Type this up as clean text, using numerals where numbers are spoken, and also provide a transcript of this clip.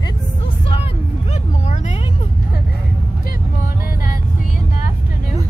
It's the sun. Good morning. Good morning at 3 in the afternoon.